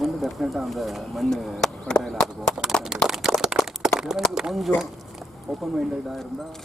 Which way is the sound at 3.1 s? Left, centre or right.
Centre.